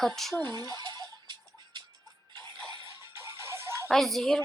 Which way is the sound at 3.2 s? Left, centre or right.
Right.